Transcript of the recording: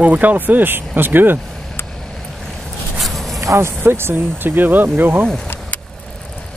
Well, we caught a fish. That's good. I was fixing to give up and go home.